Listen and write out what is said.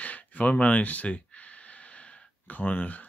If I manage to kind of